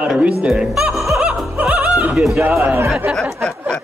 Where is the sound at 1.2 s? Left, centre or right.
Right.